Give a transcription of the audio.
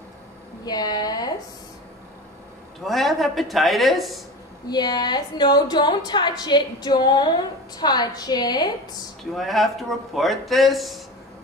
Yes. Do I have hepatitis? Yes. No, don't touch it. Don't touch it. Do I have to report this?